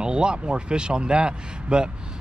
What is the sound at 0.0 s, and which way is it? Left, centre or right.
Speech, right.